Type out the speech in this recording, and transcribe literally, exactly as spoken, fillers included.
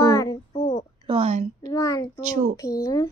乱不乱乱不平。